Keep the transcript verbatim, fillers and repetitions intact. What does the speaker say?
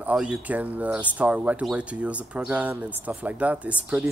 How you can uh, start right away to use the program and stuff like that. It's pretty